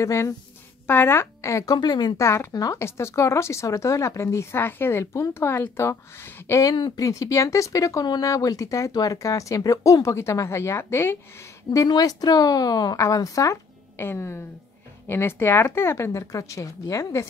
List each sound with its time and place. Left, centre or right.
0.0 s speech: left
0.8 s a woman's voice: left
1.7 s speech: left
2.1 s speech: left
2.5 s speech: left
2.8 s speech: left
6.6 s speech: left
8.0 s speech: left
8.3 s speech: left
11.9 s speech: left
13.0 s speech: left
13.9 s speech: left